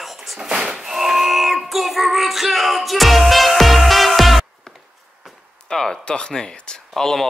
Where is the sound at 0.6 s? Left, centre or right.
Centre.